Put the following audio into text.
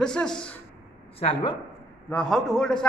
This is salver. Now how to hold a